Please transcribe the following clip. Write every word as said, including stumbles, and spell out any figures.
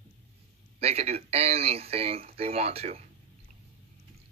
They can do anything they want to.